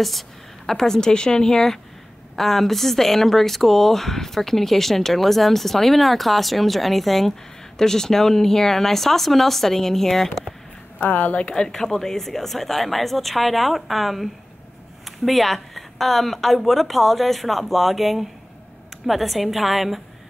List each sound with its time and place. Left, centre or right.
0.7 s speech: centre
11.0 s a woman's voice: left
11.5 s speech: centre